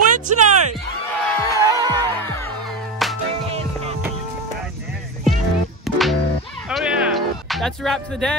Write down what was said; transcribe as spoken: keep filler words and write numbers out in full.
Win tonight! Oh yeah. That's a wrap to the day.